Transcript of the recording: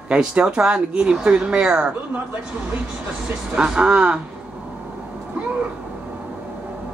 Okay, still trying to get him through the mirror. Will not let you reach the sisters. Uh-uh.